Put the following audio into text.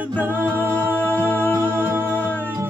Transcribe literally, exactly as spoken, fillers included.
Goodbye.